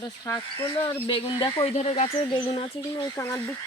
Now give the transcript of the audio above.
শাক করলো আর বেগুন দেখো, ওই ধারে গাছে বেগুন আছে কিনা, ওই কানার দিক।